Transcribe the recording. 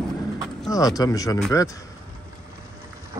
Ah, Tom ist schon im Bett.